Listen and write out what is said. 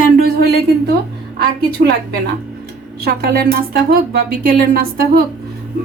Sandwich হইলে কিন্তু আর কিছু লাগবে না, সকালের নাস্তা হোক বা বিকেলের নাস্তা হোক।